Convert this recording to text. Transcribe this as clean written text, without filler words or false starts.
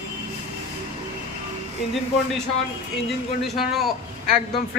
Engine কন্ডিশনও একদম।